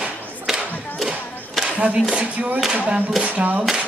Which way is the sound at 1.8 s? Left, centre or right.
Right.